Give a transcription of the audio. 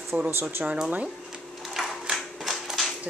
Photos or journaling.